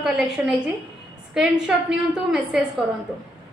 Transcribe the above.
Collection ହେଇଛି। Screenshot ନିଅନ୍ତୁ, message କରନ୍ତୁ।